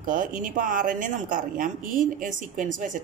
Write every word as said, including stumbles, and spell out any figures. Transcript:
ഇനിയിപ്പോൾ R N A നമുക്കറിയാം. ഈ സീക്വൻസ് വെച്ചിട്ട്.